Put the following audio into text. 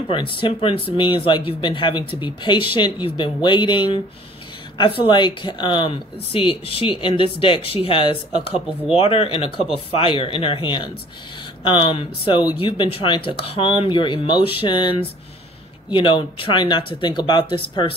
Temperance. Temperance means like you've been having to be patient. You've been waiting. I feel like, see, she in this deck, she has a cup of water and a cup of fire in her hands. So you've been trying to calm your emotions, you know, trying not to think about this person.